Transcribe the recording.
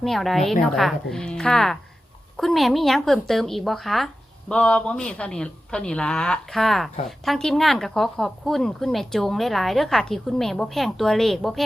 แนวใดเนาะค่ะ ครับผม ค่ะ คุณแม่มีหยังเพิ่มเติมอีกบ่คะ บ่มีเท่านี้เท่านี้ละ ค่ะ ครับ ทางทีมงานก็ขอขอบคุณคุณแม่จงหลายๆเด้อค่ะ ที่คุณแม่บ่แพงตัวเลขบ่แพ